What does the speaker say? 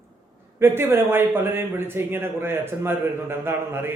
വ്യക്തിപരമായി പലരെയും വിളിച്ച് ഇങ്ങനെ കുറേ അച്ഛന്മാർ വരുന്നുണ്ട്, എന്താണെന്ന് അറിയില്ല.